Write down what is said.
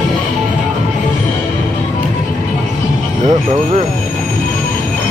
Yep, that was it.